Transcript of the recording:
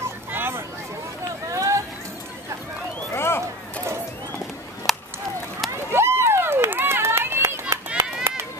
Robert. Go.